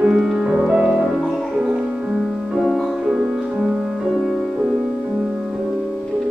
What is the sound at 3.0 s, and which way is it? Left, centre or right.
Music, centre.